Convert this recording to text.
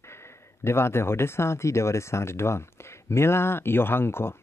9. 10. 92. Milá Johanko.